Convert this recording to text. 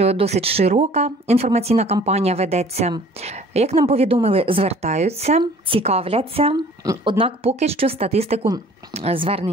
Досить широка інформаційна кампанія ведеться. Як нам повідомили, звертаються, цікавляться, однак поки що статистику звернень.